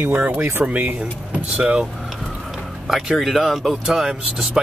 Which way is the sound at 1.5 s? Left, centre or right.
Right.